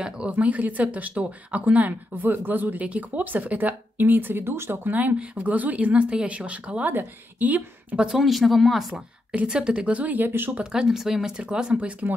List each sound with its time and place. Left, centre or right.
0.0 s speech: centre
8.1 s speech: centre
9.3 s speech: centre; by 10.6 s right
10.6 s speech: centre